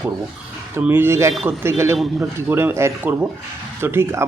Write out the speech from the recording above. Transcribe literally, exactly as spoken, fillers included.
করব। তো music add করতে গেলে বন্ধুরা কী করে অ্যাড করব? তো ঠিক।